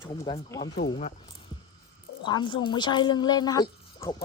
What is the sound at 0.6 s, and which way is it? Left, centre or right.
Speech, left.